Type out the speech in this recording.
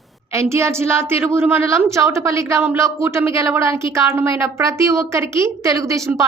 ఎన్టీఆర్ జిల్లా తిరువూరు మండలం చౌటపల్లి గ్రామంలో కూటమి గెలవడానికి కారణమైన ప్రతి ఒక్కరికి తెలుగుదేశం.